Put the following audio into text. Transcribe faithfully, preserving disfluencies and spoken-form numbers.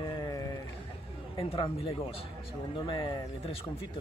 Eh, entrambe le cose. Secondo me le tre sconfitte.